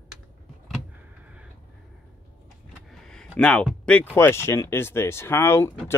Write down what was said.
Now, big question is this: how